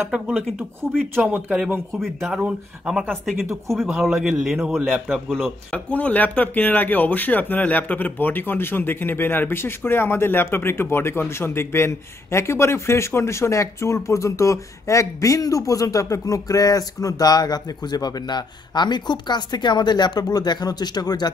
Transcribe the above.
ল্যাপটপগুলো কিন্তু খুবই চমৎকার এবং খুবই দারুণ। আমার কাছ থেকে কিন্তু খুবই ভালো লাগে লেনোভো ল্যাপটপগুলো। কোনো ল্যাপটপ কেনার আগে অবশ্যই আপনারা ল্যাপটপের বডি কন্ডিশন দেখে নেবেন, আর বিশেষ করে আমাদের ল্যাপটপের একটু বডি কন্ডিশন দেখবেন, একেবারে ফ্রেশ কন্ডিশন, এক চুল পর্যন্ত, এক বিন্দু পর্যন্ত আপনার কোনো ক্র্যাচ, কোনো দাগ আপনি খুঁজে পাবেন না। আমি খুব কাছ থেকে আমাদের ল্যাপটপগুলো দেখানোর চেষ্টা করি যাতে।